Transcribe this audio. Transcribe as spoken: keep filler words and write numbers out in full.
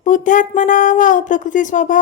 बुद्ध्यात्मना वा प्रकृतिस्वभाव.